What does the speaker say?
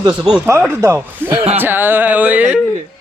বহুত। হ্যাঁ, একটু দাও। আচ্ছা, ওই।